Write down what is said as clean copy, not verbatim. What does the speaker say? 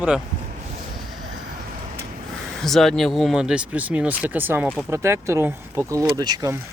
Задня гума десь плюс-мінус така сама по протектору, по колодочкам.